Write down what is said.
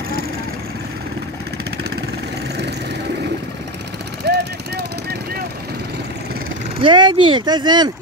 E aí, Binha, o que tá dizendo?